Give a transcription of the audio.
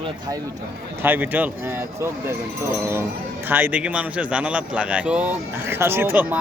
থাই beetle. থাই beetle? হ্যাঁ, চোখ দেখেন, চোখ। ও, থাই দেখি মানুষের জানালাত লাগায়। চোখ। খাসি তো।